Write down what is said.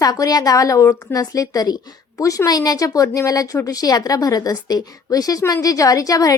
साकूर या गावाला ओळख नसले तरी पुष महिन्याच्या पौर्णिमेला छोटीशी यात्रा भरत असते. विशेष म्हणजे ज्वारीच्या.